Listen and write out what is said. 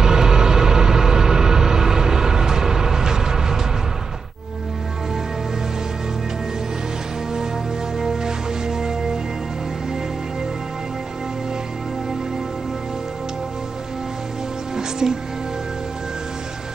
Merci.